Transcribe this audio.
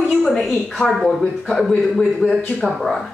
Are you going to eat cardboard with a cucumber on it?